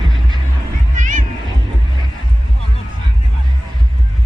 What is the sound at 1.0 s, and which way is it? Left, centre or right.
Music, right.